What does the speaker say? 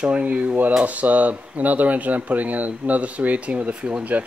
Showing you what else, another engine I'm putting in, another 318 with a fuel injection.